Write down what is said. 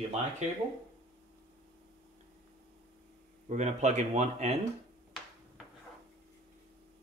HDMI cable. We're going to plug in one end.